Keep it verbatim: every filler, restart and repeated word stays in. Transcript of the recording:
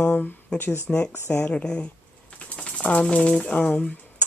Um, which is next Saturday. I made um.